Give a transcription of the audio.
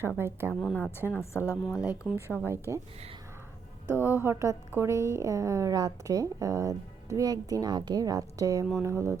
সবাই কেমন আছেন? আসসালামু আলাইকুম সবাইকে। তো হঠাৎ করেই রাত্রে দুই একদিন আগে রাত্রে মনে হলো।